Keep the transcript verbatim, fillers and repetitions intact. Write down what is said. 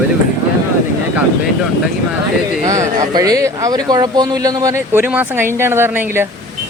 Complaint ഉണ്ടെങ്കിൽ മാത്രമേ ആ, അപ്പോഴേ അവർ കുഴപ്പമൊന്നുമില്ലെന്ന് പറഞ്ഞ് ഒരു മാസം കഴിഞ്ഞിട്ടാണ് തരണമെങ്കിലാ.